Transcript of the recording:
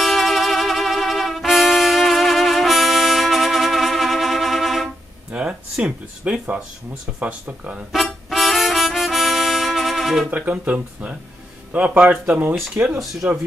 É simples, bem fácil, música fácil de tocar, né? E entra cantando, né? Então a parte da mão esquerda, você já viu.